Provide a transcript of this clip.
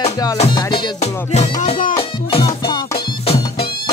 দেওয়া লাগবে, হাড়ি পেঁয়াজগুলো।